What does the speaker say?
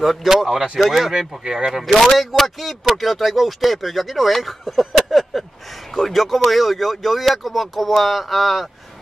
Ahora se vuelven porque agarran. Yo vengo aquí porque lo traigo a usted, pero yo aquí no vengo. Yo como digo, yo vivía como a